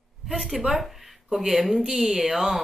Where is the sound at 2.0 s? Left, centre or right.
Right.